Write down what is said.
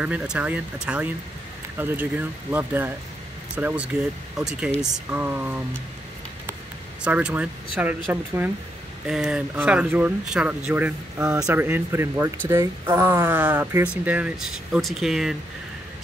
Italian of the Dragoon. Love that. So that was good. OTKs. Cyber Twin. Shout out to Cyber Twin. And shout out to Jordan. Shout out to Jordan. Cyber N put in work today. Piercing damage. OTKN.